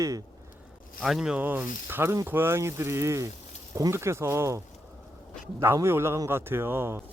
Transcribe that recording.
아니면 다른 고양이들이 공격해서 나무에 올라간 것 같아요.